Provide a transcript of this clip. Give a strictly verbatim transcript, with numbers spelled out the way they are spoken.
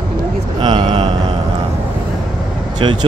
여기서 아, 아, 아. 저, 저.